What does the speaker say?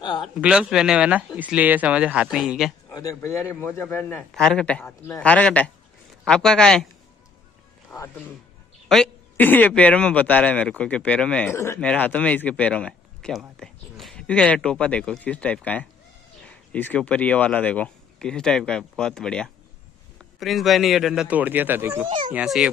Gloves पहने हुए ना, इसलिए ये समझ हाथ नहीं है क्या? अरे भैया रे मोजा पहनना है। थार कटा है, थार कटा है। आपका क्या है? हाथ में। ओए ये पैरों में बता रहा है मेरे को कि पैरों में, मेरे हाथों में, इसके पैरों में। क्या बात है। इसका ये टोपा देखो किस टाइप का है, इसके ऊपर ये वाला देखो किस टाइप का है, बहुत बढ़िया। प्रिंस भाई ने ये डंडा तोड़ दिया था, देख लो यहाँ से ये।